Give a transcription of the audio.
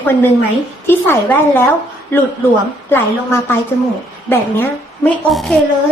คนหนึ่งไหมที่ใส่แว่นแล้วหลุดหลวมไหลลงมาปลายจมูก แบบเนี้ยไม่โอเคเลย